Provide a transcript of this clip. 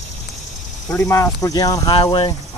30 miles per gallon highway.